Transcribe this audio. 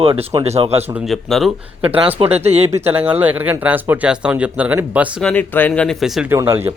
Discount చేసే అవకాశం ఉంటుందని చెప్తున్నారు. ఇక ట్రాన్స్పోర్ట్ అయితే ఏపీ, తెలంగాణలో ఎక్కడికైనా ట్రాన్స్పోర్ట్ చేస్తామని చెప్తున్నారు. కానీ బస్సు కానీ ట్రైన్ కానీ ఫెసిలిటీ ఉండాలని చెప్తున్నారు.